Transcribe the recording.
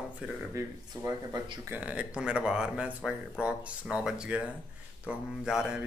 फिर अभी सुबह के बज चुके हैं, एक फ़ोन मेरा बाहर में, सुबह के अप्रॉक्स 9 बज गए हैं। तो हम जा रहे हैं अभी।